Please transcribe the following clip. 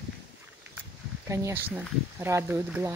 Конечно, радует глаз.